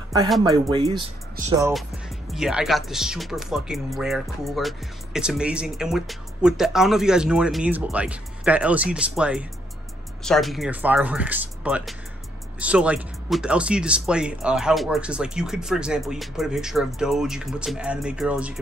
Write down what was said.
I have my ways. So yeah, I got this super fucking rare cooler. It's amazing. And with the, I don't know if you guys know what it means, but like that LCD display, sorry if you can hear fireworks, but so like with the LCD display, how it works is like you could, for example, you could put a picture of Doge, you can put some anime girls, you can